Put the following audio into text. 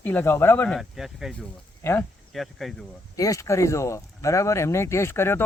લગાવો, બરાબર ને? ટેસ્ટ કરી જુઓ. હે? ટેસ્ટ કરી જુઓ. ટેસ્ટ કરી જુઓ, બરાબર. એમને ટેસ્ટ કર્યો તો.